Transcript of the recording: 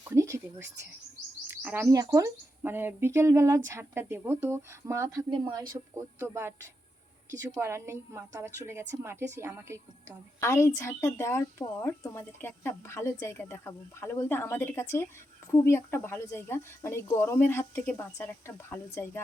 এখনই খেতে বসছে। আর আমি এখন মানে বিকেলবেলা ঝাঁটটা দেবো। তো মা থাকলে মা এসব করতো, বাট কিছু করার নেই, মা তো আবার চলে গেছে মাঠে, সেই আমাকেই করতে হবে। আর এই ঝাঁটটা দেওয়ার পর তোমাদেরকে একটা ভালো জায়গা দেখাবো। ভালো বলতে আমাদের কাছে খুবই একটা ভালো জায়গা, মানে এই গরমের হাত থেকে বাঁচার একটা ভালো জায়গা।